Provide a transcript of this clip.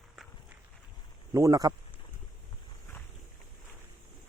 นู่นนะครับ